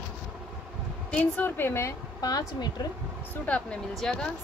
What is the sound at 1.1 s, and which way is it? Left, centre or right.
Speech, left.